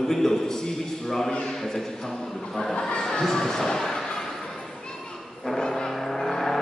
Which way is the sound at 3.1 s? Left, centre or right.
Centre.